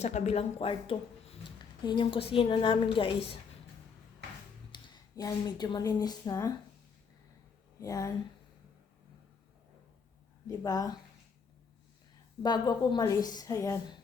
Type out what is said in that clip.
Sa kabilang kwarto. Yan yung kusina namin, guys. Yan, medyo malinis na. Yan. 'Di ba? Bago ako umalis, ayan.